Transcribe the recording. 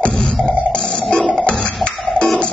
(no speech)